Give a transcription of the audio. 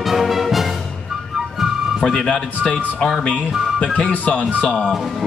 For the United States Army, the Caisson Song.